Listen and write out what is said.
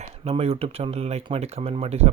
ನಮ್ಮ YouTube channel like ಮಾಡಿ, comment ಮಾಡಿ.